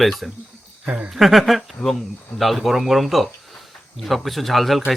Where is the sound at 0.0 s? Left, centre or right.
Centre.